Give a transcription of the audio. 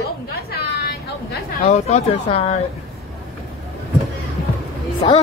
好，唔該晒，好，唔該晒。好，多謝晒。稍。